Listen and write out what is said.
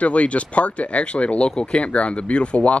Just parked it actually at a local campground, the beautiful